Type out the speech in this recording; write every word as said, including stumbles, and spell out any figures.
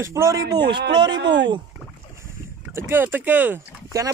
Sepuluh ribu, sepuluh ribu. Teka, teka. Ikan.